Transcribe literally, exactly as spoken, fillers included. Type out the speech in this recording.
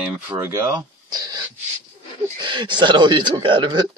Name for a girl. Is that all you took out of it?